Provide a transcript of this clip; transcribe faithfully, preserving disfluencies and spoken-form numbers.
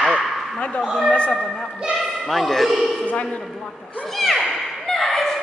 My dog didn't mess up on that one. Mine did. Because I knew to block that. Come here.